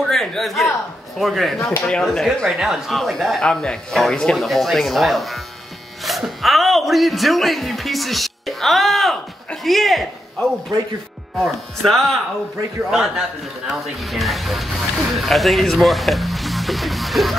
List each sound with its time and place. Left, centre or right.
0.1 s speech: centre
1.6 s speech: left
1.9 s speech: centre